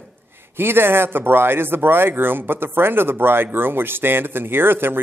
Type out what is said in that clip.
He that hath the bride is the bridegroom, but the friend of the bridegroom, which standeth and heareth him,